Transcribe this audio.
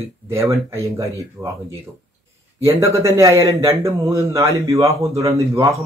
ദേവൻ അയ്യങ്കാരിയെ വിവാഹം ചെയ്തു. എന്തൊക്കെ തന്നെ ആയാലും 2, 3, 4 വിവാഹവും തുടർന്ന് വിവാഹം.